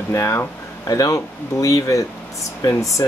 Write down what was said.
Now, I don't believe it's been